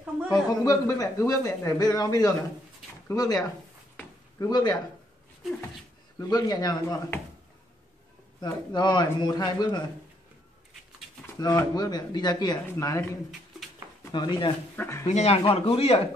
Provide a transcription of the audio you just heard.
Không bước. Không, không bước, cứ bước lại, cứ bước lại để biết con biết đường ạ. Cứ bước đi ạ. Cứ bước đi ạ. Cứ bước nhẹ nhàng là con ạ. Rồi, rồi, một hai bước rồi. Rồi, bước đi ạ, đi ra kia, lái ra kia. Rồi đi ra. Cứ nhẹ nhàng con, cứ đi ạ.